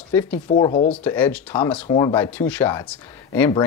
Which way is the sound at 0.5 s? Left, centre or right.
Centre.